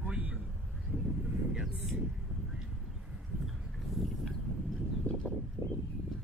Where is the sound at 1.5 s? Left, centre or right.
Centre.